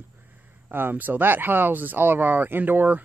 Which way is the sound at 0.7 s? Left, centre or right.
Right.